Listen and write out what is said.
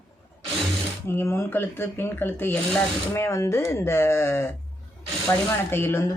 நீங்கள் முன்கழுத்து பின் கழுத்து எல்லாத்துக்குமே வந்து இந்த படிமான தையல் வந்து.